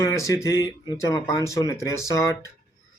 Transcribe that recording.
80થી ઊંચામાં 563.